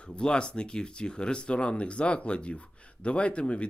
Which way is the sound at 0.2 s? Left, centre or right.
Left.